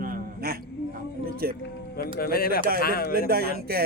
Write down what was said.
นะ ไม่เจ็บ มันไม่ได้แบบ เล่นได้ยันแก่